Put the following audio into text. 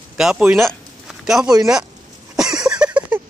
Kapoy na. Kapoy na.